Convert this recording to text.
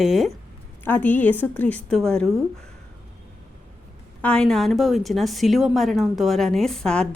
అది యేసుక్రీస్తు వారు ఆయన అనుభవించిన శిలువ మరణం ద్వారానే సాధ్యం.